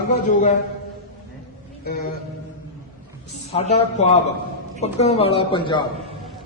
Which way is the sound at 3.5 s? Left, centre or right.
Centre.